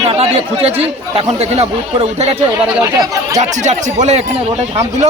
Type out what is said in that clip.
কাঁটা দিয়ে খুঁজেছি, তখন দেখি না বুট করে উঠে গেছে। এবারে যাচ্ছি যাচ্ছি বলে এখানে রোডে ঝাঁপ দিল।